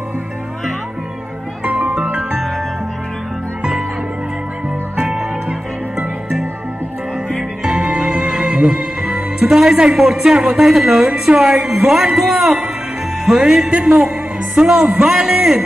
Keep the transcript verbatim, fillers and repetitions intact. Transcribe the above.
Chúng ta hãy dành một tràng vỗ tay thật lớn cho anh Võ An Quốc với tiết mục solo violin.